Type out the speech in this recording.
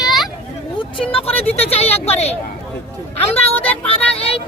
উচ্ছিন্ন করে দিতে চাই একবারে। আমরা ওদের পাড়া এই।